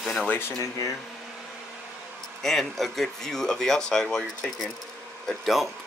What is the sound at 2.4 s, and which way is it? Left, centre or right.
Speech, centre.